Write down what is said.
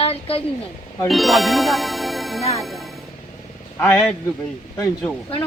કરી નહીં. 250 હજુ નહીં ચાલે? ના જાય. હા, હેડ ભાઈ, 300. પણ.